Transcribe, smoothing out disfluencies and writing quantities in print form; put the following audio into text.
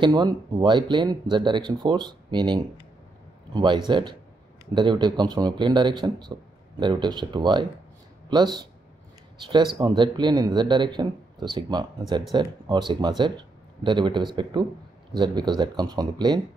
Second one, y plane, z direction force, meaning yz, derivative comes from a plane direction, so derivative respect to y, plus stress on z plane in the z direction, so sigma zz or sigma z, derivative respect to z because that comes from the plane.